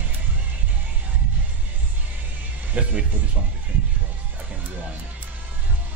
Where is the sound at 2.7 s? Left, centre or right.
Right.